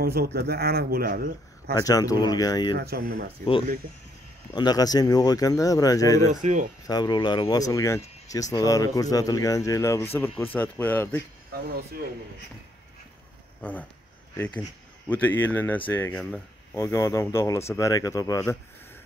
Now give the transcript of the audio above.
Zavodlarda aniq bo'ladi. Qachon tug'ilgan yil. Qachon nimasi. Lekin unaqasi ham yo'q ekanda biron joyda. Savrosi yo'q. Savrovlari bosilgan, число lari ko'rsatilgan joylar bo'lsa, bir ko'rsatib qo'yardik. Savrosi yo'q buni. Mana, lekin o'ta elli narsa ekanda. Olgan odam xudo xohlasa baraka topadi.